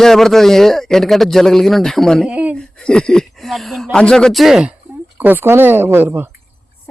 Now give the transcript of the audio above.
పడుతుంది, ఎందుకంటే జలగలిగిన ఉంటామని. అంచకొచ్చి కోసుకొని పోదురు.